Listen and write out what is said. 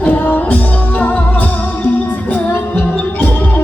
ฉัน